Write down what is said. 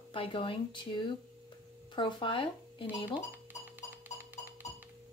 By going to Profile, Enable.